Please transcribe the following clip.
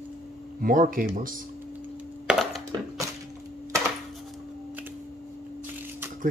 More cables. A quick